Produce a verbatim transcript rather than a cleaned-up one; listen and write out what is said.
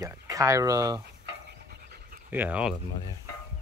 Got Kyra. We got all of them out here.